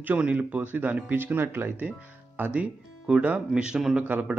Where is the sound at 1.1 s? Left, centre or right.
Right.